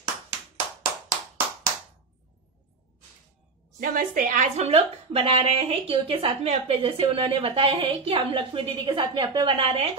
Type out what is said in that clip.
नमस्ते, आज हम लोग बना रहे हैं क्यू के साथ में अप्पे। जैसे उन्होंने बताया है कि हम लक्ष्मी दीदी के साथ में अप्पे बना रहे हैं।